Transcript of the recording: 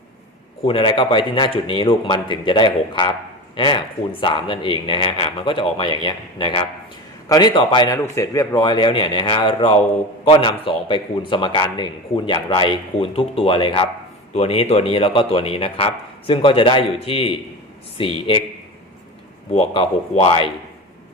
คูณอะไรเข้าไปที่หน้าจุดนี้ลูกมันถึงจะได้ 6 ครับคูณ 3 นั่นเองนะฮะมันก็จะออกมาอย่างเงี้ยนะครับ คราวนี้ต่อไปนะลูกเสร็จเรียบร้อยแล้วเนี่ยนะฮะเราก็นำ2ไปคูณสมการ 1 คูณอย่างไรคูณทุกตัวเลยครับ ตัวนี้ตัวนี้แล้วก็ตัวนี้นะครับ ซึ่งก็จะได้อยู่ที่ 4x บวกกับ 6y